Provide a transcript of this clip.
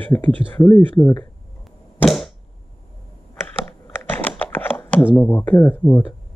És egy kicsit fölé is lövök. Ez maga a keret volt.